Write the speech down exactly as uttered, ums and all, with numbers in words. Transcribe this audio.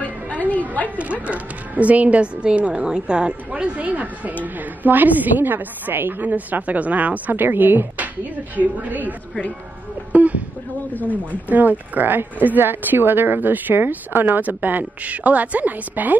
I didn't even like the wicker. Zane does. Zane wouldn't like that. What does Zane have to say in here? Why does Zane have a say in the stuff that goes in the house? How dare he? These are cute. Look at these. It's pretty. Mm. But hello, there's only one. I don't like the gray. Is that two other of those chairs? Oh no, it's a bench. Oh, that's a nice bench.